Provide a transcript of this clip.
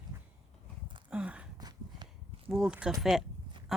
World Cafe.